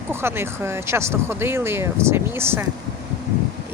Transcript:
Закоханих часто ходили в це місце.